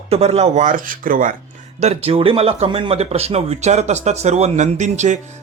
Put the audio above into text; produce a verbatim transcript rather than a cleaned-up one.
ऑक्टोबरला वार शुक्रवार. तर जेवढे मला कमेंटमध्ये प्रश्न विचारत असतात सर्व नंदींचे.